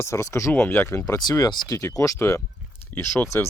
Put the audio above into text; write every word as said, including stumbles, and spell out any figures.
Розкажу вам, як він працює, скільки коштує і що це.